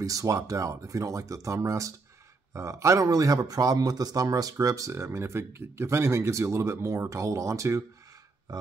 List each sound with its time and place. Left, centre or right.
0.0 s speech: right